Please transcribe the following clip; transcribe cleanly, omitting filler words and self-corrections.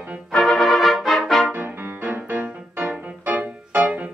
(no speech)